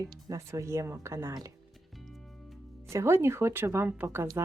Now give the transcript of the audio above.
На своєму каналі. Сьогодні хочу вам показати.